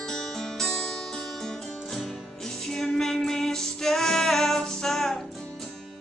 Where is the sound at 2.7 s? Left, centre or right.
Centre.